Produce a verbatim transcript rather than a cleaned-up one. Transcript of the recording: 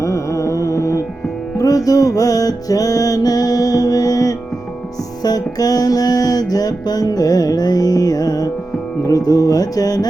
ಮೃದುವಚನವೇ ಸಕಲ ಜಪಂಗಳಯ್ಯ, ಮೃದುವಚನ.